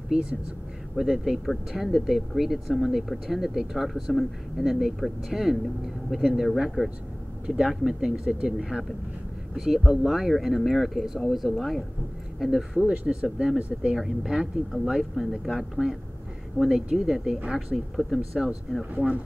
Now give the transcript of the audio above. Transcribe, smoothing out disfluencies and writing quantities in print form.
Malfeasance, where that they pretend that they've greeted someone, they pretend that they talked with someone, and then they pretend within their records to document things that didn't happen. You see, a liar in America is always a liar. And the foolishness of them is that they are impacting a life plan that God planned. And when they do that, they actually put themselves in a form.